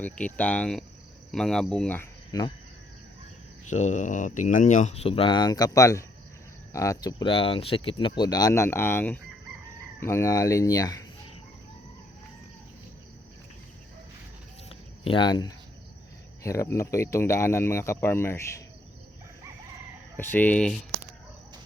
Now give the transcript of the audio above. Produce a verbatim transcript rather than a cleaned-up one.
Makikitang mga bunga, no? So tingnan nyo, sobrang kapal at sobrang sikip na po daanan ang mga linya. Yan, hirap na po itong daanan mga ka-farmers kasi.